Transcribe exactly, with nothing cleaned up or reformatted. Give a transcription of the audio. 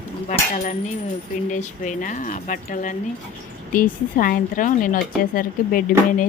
బట్టలన్నీ పిండేసిపోయినా. ఆ బట్టలన్నీ తీసి సాయంత్రం నేను వచ్చేసరికి బెడ్ మీద.